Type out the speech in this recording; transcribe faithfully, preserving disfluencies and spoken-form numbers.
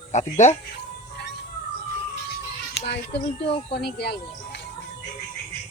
কার্তিক দা? বাড়িতে বলতে ও কনে গেল।